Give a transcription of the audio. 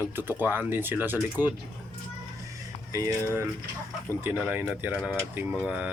Nagtutukaan din sila sa likod. Ayan, kunti na lang yung natira ng ating mga